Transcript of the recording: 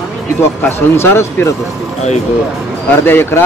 की तो अख्खा संसारच पेरत असते. अर्ध्या एकरात.